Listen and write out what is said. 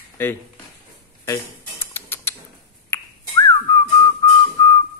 Hey. Hey.